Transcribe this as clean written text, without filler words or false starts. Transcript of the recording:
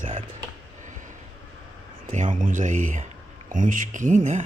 Tem alguns aí com skin, né?